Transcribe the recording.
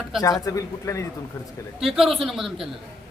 चहाचं बिल कुठल्या निधीतून खर्च केलंय? ते कर वसुलीमधून केलेलं आहे.